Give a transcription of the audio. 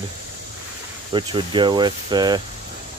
Which would go with the